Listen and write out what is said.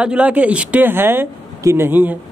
जुला के स्टे है कि नहीं है।